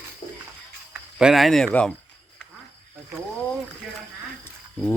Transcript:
ไปไหนเนี่ยต้อม ไปส่ง